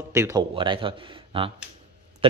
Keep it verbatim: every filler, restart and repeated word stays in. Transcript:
Tiêu thụ ở đây thôi. Đó.